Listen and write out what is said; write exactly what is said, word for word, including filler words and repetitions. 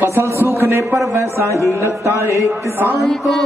फसल सूखने पर वैसा ही लगता है किसान को।